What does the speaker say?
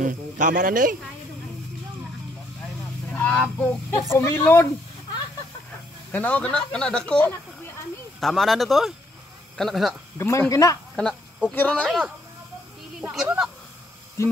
Tama na ni. Ako kumilon. Kana oh, kana dako. Tama na to. Kana. Gamay kana. Kana. Okay ra na. Okay ra na.